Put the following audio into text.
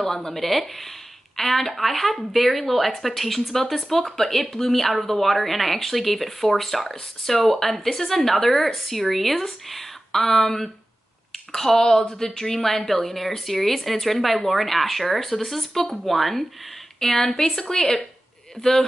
Unlimited. And I had very low expectations about this book, but it blew me out of the water and I actually gave it 4 stars. So this is another series called the Dreamland Billionaire series, and it's written by Lauren Asher. So this is book 1, and basically the